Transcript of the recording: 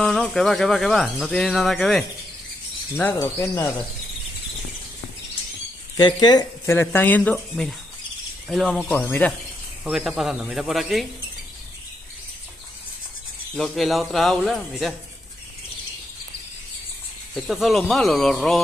No, que va, que va, que va. No tiene nada que ver. Nada, lo que es nada. Que es que se le están yendo. Mira, ahí lo vamos a coger, mira lo que está pasando. Mira por aquí. Lo que es la otra aula, mira. Estos son los malos, los rojos.